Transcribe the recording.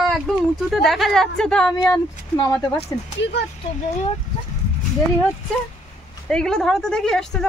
একদম উঁচুতে দেখা যাচ্ছে, তো আমি আর নামাতে পারছি না। কি করছো? দেরি হচ্ছে, দেরি হচ্ছে। এইগুলো ধরো তো দেখি, এসছে।